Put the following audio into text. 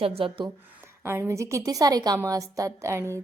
जातो आणि म्हणजे किती सारे कामं असतात आणि.